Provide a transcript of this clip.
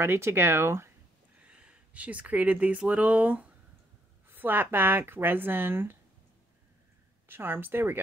Ready to go. She's created these little flatback resin charms. There we go.